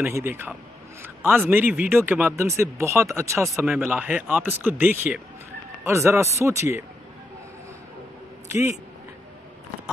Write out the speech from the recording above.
नहीं देखा। आज मेरी वीडियो के माध्यम से बहुत अच्छा समय मिला है, आप इसको देखिए और ज़रा सोचिए कि।